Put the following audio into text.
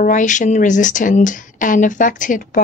Abrasion resistant and affected by.